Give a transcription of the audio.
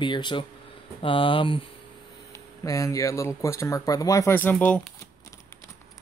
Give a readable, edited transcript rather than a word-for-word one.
Or so. And yeah, a little question mark by the Wi-Fi symbol.